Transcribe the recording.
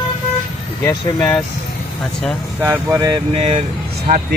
গ্যাসে ম্যাচ, আচ্ছা, তারপরে আপনার ছাতি।